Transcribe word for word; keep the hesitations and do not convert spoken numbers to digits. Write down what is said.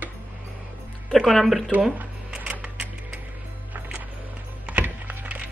Taco number two.